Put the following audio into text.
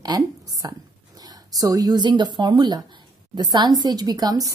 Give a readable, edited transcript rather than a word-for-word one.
and sun. So using the formula, the sun's age becomes